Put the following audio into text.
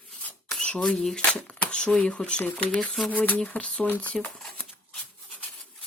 Що їх очікує сьогодні, херсонців?